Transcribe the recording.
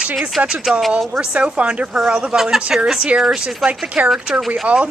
She's such a doll. We're so fond of her, all the volunteers here. She's like the character we all